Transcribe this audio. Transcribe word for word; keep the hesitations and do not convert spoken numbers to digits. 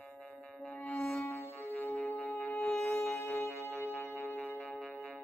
(no speech)